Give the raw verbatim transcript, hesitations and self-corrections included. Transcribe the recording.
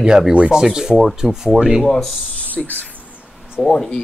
Heavyweight, six four, two forty. He was six forty.